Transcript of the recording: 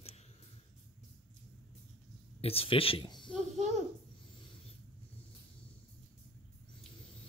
It's fishy. Mm-hmm.